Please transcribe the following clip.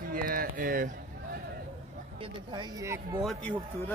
ये दिखाई, ये एक बहुत ही खूबसूरत।